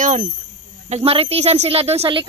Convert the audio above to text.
Yun. Nagmaritisan sila doon sa likod.